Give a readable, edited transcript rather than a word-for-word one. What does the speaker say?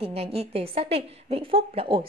Thì ngành y tế xác định Vĩnh Phúc là ổ.